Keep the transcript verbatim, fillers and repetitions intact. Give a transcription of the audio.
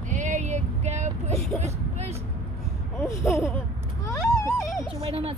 There you go. Push, push, push. Put your weight on that.